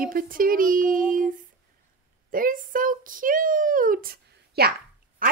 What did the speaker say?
Patooties. They're so cute. Yeah.